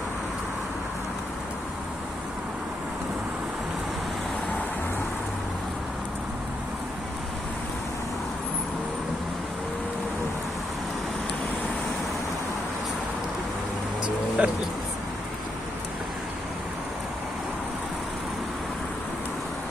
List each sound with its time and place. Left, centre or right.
14.4 s speech: right